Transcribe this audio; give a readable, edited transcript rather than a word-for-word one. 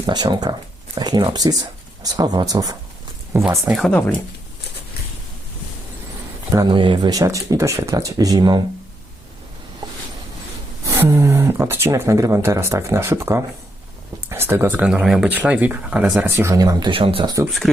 Nasionka Echinopsis z owoców własnej hodowli. Planuję je wysiać i doświetlać zimą. Odcinek nagrywam teraz tak na szybko, z tego względu, że miał być live'ik, ale zaraz już nie mam 1000 subskrypcji.